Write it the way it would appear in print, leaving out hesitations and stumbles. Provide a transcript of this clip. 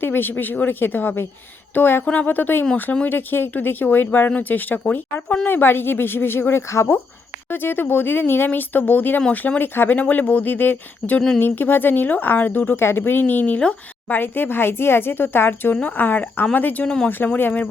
বেশি বেশি করে খেতে হবে। তো এখন আপাতত এই মশলা মুড়িটা খেয়ে একটু দেখি ওয়েট বাড়ানোর চেষ্টা করি, তারপর নয় বাড়ি গিয়ে বেশি বেশি করে খাবো। তো যেহেতু বৌদিদের নিরামিষ, তো বৌদিরা মশলা মুড়ি খাবে না বলে বৌদিদের জন্য নিমকি ভাজা নিল আর দুটো ক্যাডবেরি নিয়ে নিল। বাড়িতে ভাইজি আছে তো তার জন্য, আর আমাদের জন্য মশলা মুড়ি আমার।